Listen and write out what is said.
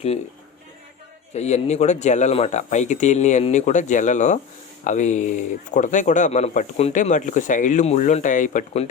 ఇవన్నీ కూడా జల్లలు అన్నమాట. పైకి తేలినవి అన్నీ కూడా జల్లలు. అవి కుడతాయి కూడా, మనం పట్టుకుంటే వాటికి సైడ్లు ముళ్ళు ఉంటాయి, అవి పట్టుకుంటే.